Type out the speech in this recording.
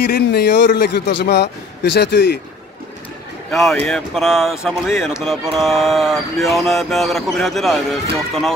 Inni í öðrum leikhluta sem að þið settuð í. Já, ég er bara sammála því, ég er náttúrulega bara mjög ánægður með að vera kominn í höllina. Það eru 14 ár.